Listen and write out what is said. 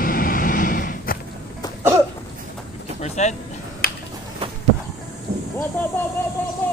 50%.